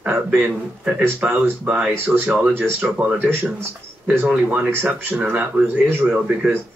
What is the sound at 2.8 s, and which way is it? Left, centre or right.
Speech, centre.